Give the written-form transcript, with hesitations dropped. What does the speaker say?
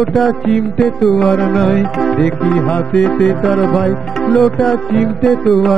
লোটা চিমটে তো আর নাই, দেখি হাতেতে তার ভাই, লোটা চিমটে তো।